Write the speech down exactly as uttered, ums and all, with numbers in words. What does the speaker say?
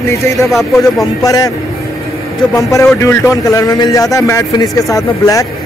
नीचे की तरफ आपको जो बम्पर है जो बम्पर है वो dual tone colour में मिल जाता है, मैट फिनिश के साथ में ब्लैक।